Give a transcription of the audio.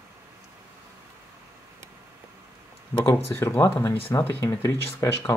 Вокруг циферблата нанесена тахеометрическая шкала.